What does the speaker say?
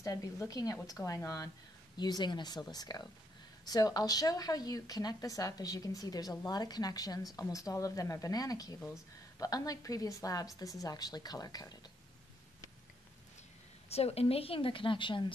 Instead be looking at what's going on using an oscilloscope. So I'll show how you connect this up. As you can see, there's a lot of connections. Almost all of them are banana cables, but unlike previous labs, this is actually color-coded. So in making the connections,